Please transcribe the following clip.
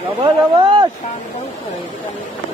Yavaş yavaş.